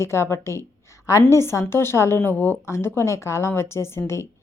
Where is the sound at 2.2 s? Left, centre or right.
Left.